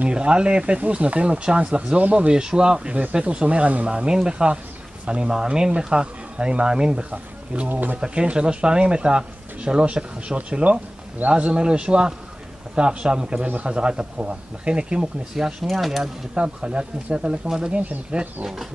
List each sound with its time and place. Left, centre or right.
0.1 s speech: right
1.4 s speech: right
3.8 s speech: right
7.1 s speech: right
8.0 s speech: right
15.3 s speech: centre
15.7 s mechanisms: centre
16.3 s speech: right
18.4 s speech: centre